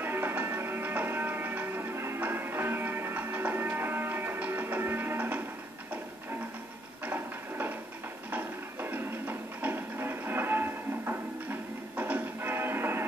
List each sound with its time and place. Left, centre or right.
0.0 s music: right
7.1 s a sound: right
12.0 s music: right